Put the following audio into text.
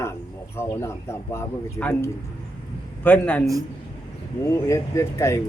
หม้อข้าวน้ำตามปลาเพิ่นก็สิไปกิน เพิ่นนั่น หมูเห็ดเป็ดไก่